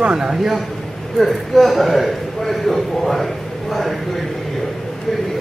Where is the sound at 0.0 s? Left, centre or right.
Centre.